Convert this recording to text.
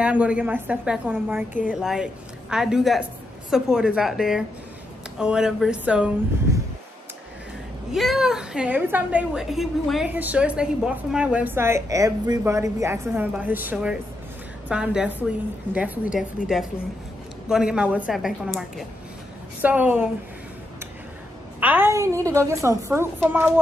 I'm going to get my stuff back on the market. Like, I do got supporters out there or whatever. So yeah, and every time he be wearing his shorts that he bought from my website, everybody be asking him about his shorts. So I'm definitely, definitely, definitely, definitely going to get my website back on the market. So I need to go get some fruit for my water.